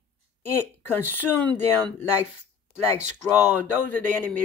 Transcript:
It consumed them like straw. Those are the enemy.